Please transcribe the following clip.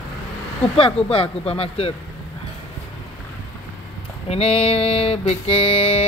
Kubah masjid. Ini bikin.